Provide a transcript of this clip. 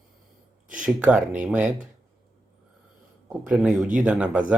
Шикарний мед, куплений у діда на базарі.